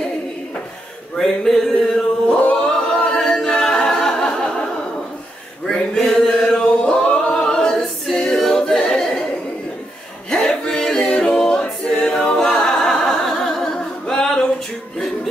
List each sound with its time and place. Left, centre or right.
1.1 s a sound: centre
2.5 s choir: centre
3.4 s a capella: centre
5.9 s chant: centre
7.2 s a capella: centre
10.3 s music: centre
10.8 s a capella: centre